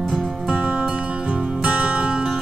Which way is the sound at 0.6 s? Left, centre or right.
Right.